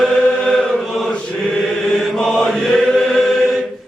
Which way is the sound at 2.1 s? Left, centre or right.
Centre.